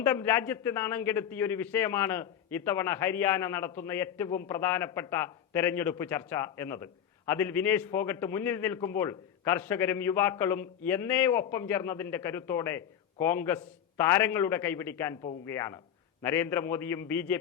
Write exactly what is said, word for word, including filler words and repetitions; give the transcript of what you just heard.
സ്വന്തം രാജ്യത്തെ നാണം കെടുത്തിയ ഒരു വിഷയമാണ് ഇത്തവണ ഹരിയാന നടത്തുന്ന ഏറ്റവും പ്രധാനപ്പെട്ട തെരഞ്ഞെടുപ്പ് ചർച്ച എന്നത്. അതിൽ വിനേഷ് ഫോഗട്ട് മുന്നിൽ നിൽക്കുമ്പോൾ കർഷകരും യുവാക്കളും എന്നേ ഒപ്പം ചേർന്നതിന്റെ കരുത്തോടെ കോൺഗ്രസ് താരങ്ങളുടെ കൈപിടിക്കാൻ പോവുകയാണ്. നരേന്ദ്രമോദിയും ബി ജെ.